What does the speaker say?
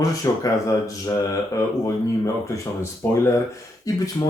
Może się okazać, że uwolnimy określony spoiler i być może